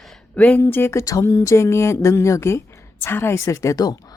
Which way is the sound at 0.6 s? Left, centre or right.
Left.